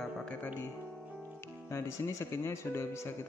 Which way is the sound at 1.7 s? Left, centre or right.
Left.